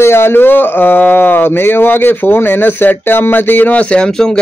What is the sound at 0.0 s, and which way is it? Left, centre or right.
A man's voice, left.